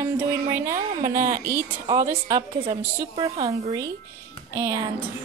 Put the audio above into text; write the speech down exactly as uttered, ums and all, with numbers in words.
I'm doing right now, I'm gonna eat all this up because I'm super hungry, and.